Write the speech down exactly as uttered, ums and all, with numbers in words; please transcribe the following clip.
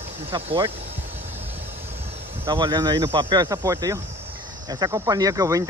Nessa porta. Eu tava olhando aí no papel, essa porta aí, ó. Essa é a companhia que eu venho.